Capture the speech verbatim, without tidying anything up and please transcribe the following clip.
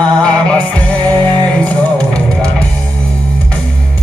Είμαστε ζωντανοί.